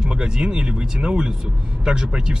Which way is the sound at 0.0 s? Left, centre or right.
Right.